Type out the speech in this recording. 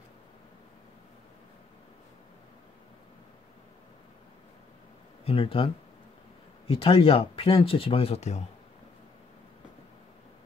얘는 일단 이탈리아 피렌체 지방에 있었대요.